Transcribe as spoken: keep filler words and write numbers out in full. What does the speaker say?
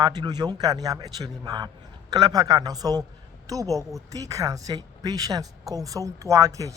ဒီလိုရုန်းကန်နေရမယ့်အခြေအနေမှာကလပ်ဖက်ကနောက်ဆုံးသူ့ဘော်ကိုသည်းခံစိတ် patience ကုန်ဆုံးသွားခဲ့။